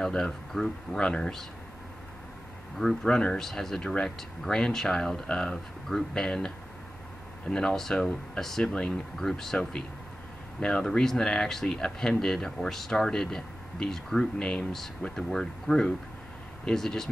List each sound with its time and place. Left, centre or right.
0.0 s speech: centre
2.8 s speech: centre